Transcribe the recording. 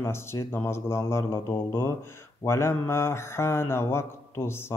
Məscid namaz qılanlarla doldu. Və ləmmə hənə vaqtus.